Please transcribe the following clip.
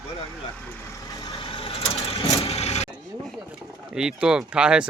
એ તો થાહે.